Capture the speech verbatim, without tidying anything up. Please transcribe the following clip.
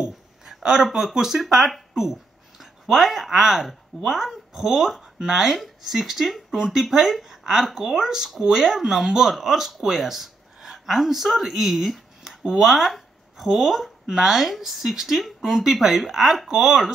Or question part two. Why are one, four, nine, sixteen, twenty-five are called square number or squares? Answer is one, four, nine, sixteen, twenty-five are called.